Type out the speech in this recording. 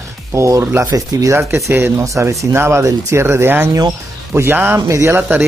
Por la festividad que se nos avecinaba del cierre de año, pues ya me di a la tarea.